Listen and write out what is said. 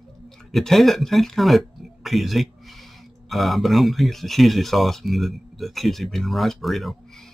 It tastes kind of cheesy, but I don't think it's the cheesy sauce and the cheesy bean and rice burrito.